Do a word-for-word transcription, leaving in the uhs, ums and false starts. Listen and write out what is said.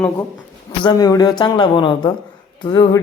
नको, तुझा मी व्हिडिओ चांगला बनवतो. तुझं व्हिडिओ.